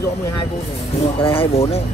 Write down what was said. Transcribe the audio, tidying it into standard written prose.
Rõ 12V này. Cái này 24 đấy.